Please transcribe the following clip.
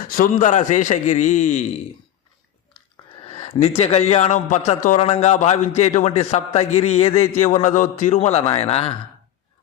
సుందర శేషగిరి. నిత్య కళ్యాణం పచ్చతోరణంగా భావించేటువంటి సప్తగిరి ఏదైతే ఉన్నదో తిరుమల నాయన.